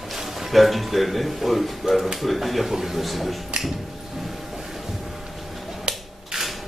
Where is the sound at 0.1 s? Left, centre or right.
Centre.